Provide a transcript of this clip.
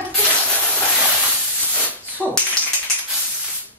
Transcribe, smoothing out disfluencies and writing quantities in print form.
So.